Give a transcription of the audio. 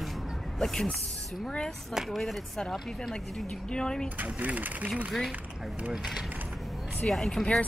Like consumerist, like the way that it's set up even, like, do you know what I mean? I do. Would you agree? I would. So yeah, in comparison.